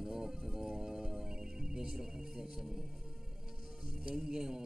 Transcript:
のこの原子力発電所に電源を。